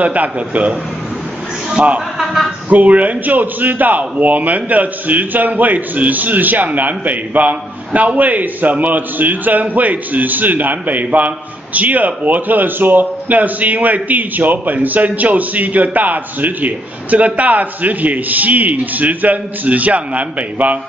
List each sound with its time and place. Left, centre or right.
0.0 s a man's voice: right
1.8 s a man's voice: right
2.1 s a sound: centre
2.7 s a man's voice: right